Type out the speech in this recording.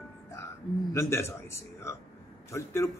이런 대사가 있어요. 절대로.